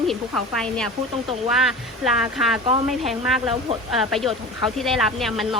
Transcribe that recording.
หินภูเขาไฟเนี่ยพูดตรงๆว่าราคาก็ไม่แพงมากแล้วผลประโยชน์ของเขาที่ได้รับเนี่ยมันน้อย